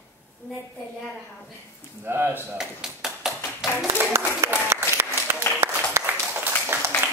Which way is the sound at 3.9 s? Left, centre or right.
Right.